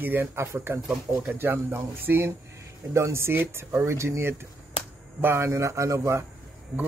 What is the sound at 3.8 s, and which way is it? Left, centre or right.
Speech, right.